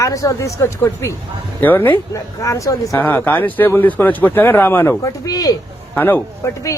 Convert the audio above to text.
Constable తీసుకొచ్చి కొట్టిపి. ఎవరిని? Constable తీసుకొచ్చి. కానిస్టేబుల్ తీసుకొని వచ్చి కొట్టినా కానీ రామానవు. కొట్టిపి. అనవు. కొట్టిపి.